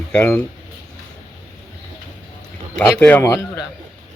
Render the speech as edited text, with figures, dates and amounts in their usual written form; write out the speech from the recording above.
কারণ তাতে আমার বন্ধুরা।